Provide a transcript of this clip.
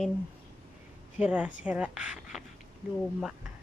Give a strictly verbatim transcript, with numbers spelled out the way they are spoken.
Sira-sira. Luma.